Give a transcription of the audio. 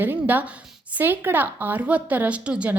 ಇದರಿಂದ 60% ಜನರು.